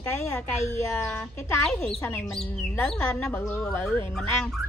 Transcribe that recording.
Cái cây cái trái thì sau này mình lớn lên nó bự bự bự thì mình ăn.